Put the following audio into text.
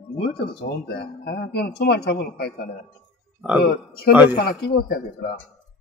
무역대도 좋은데. 아, 그건 주말 잡으러 가니까네. 그 현역 하나 끼고 해야 되더라.